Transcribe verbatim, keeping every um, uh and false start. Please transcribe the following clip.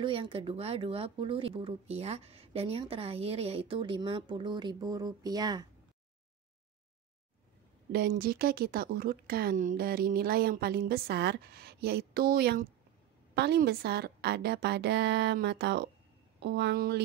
Lalu yang kedua dua puluh ribu rupiah, dan yang terakhir yaitu lima puluh ribu rupiah. Dan jika kita urutkan dari nilai yang paling besar, yaitu yang paling besar ada pada mata uang.